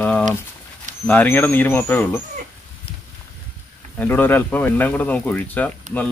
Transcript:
നാരങ്ങയുടെ നീര് മാത്രമേ ഉള്ളൂ. അതിന്റെ കൂടെ ഒരല്പം എണ്ണയും കൂടെ നമുക്ക് ഒഴിച്ചാൽ നല്ല.